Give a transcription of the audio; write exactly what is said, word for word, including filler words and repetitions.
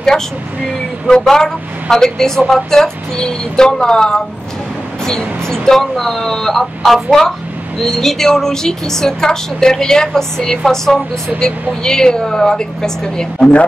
Malgache plus globale, avec des orateurs qui donnent à, qui, qui donnent à, à voir l'idéologie qui se cache derrière ces façons de se débrouiller avec presque rien. On est.